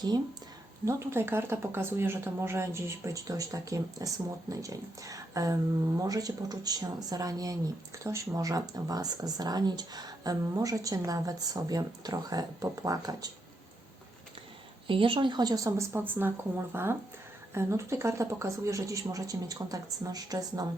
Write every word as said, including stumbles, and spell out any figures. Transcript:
No tutaj karta pokazuje, że to może dziś być dość taki smutny dzień. Możecie poczuć się zranieni, ktoś może Was zranić, możecie nawet sobie trochę popłakać. Jeżeli chodzi o osoby spod znaku lwa, no tutaj karta pokazuje, że dziś możecie mieć kontakt z mężczyzną.